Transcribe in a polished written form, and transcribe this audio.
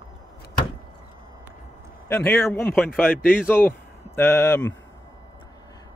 In here, 1.5 diesel.